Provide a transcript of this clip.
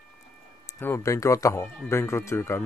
でも勉強終わった方？勉強っていうか。